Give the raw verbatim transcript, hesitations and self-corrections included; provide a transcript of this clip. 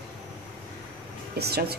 इस तरह से।